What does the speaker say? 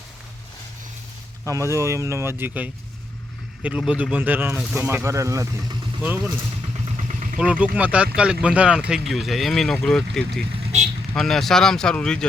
આમાં જો એમને હજી કંઈ એટલું બધું બંધારણ આમાં કરેલ નથી. બરોબર ને? ઓલું ટૂંકમાં તાત્કાલિક બંધારણ થઈ ગયું છે એમિનો ગ્રો એક્ટિવથી અને સારામાં સારું રિઝલ્ટ.